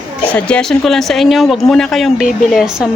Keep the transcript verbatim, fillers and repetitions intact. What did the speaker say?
Suggestion ko lang sa inyo, wag muna kayong bibili sa